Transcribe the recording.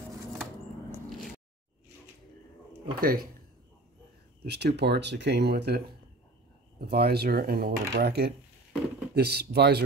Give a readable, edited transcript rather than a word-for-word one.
Okay, there's two parts that came with it, the visor and a little bracket. This visor